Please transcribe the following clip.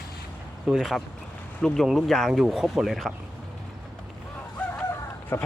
ดูสิครับ ลูกยงลูกยางอยู่ครบหมดเลยนะครับ